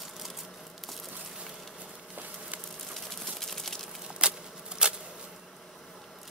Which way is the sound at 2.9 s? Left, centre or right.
Centre.